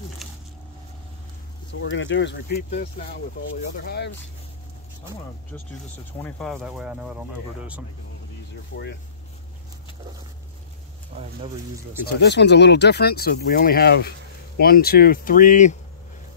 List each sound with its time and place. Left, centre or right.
1.7 s speech: left
6.2 s speech: centre
12.0 s speech: left